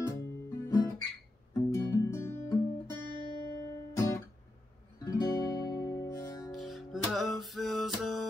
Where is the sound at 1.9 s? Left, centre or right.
Centre.